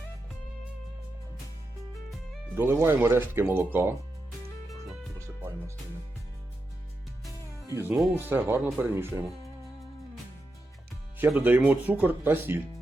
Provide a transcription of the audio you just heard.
Доливаємо рештки молока. Досипаємо маслини. І знову все гарно перемішуємо. Ще додаємо цукор та сіль.